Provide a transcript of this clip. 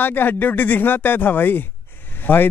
आके हड्डी उड्डी दिखना तय था भाई। भाई।